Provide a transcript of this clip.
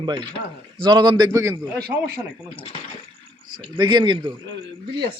ভাই, জনগণ দেখবে কিন্তু। সমস্যা নেই, কোনো সমস্যা। দেখিয়েন কিন্তু। বেরিয়ে।